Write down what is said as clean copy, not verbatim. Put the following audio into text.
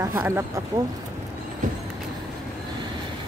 Hanap ako.